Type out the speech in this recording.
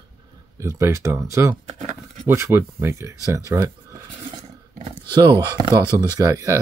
is based on. So, which would make sense, right? So, thoughts on this guy? Yeah,